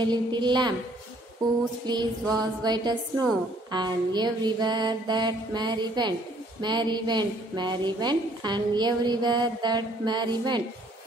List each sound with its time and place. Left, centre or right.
0.0 s a woman's voice: centre
1.9 s a woman's voice: centre
2.3 s a sound: centre
3.7 s a woman's voice: centre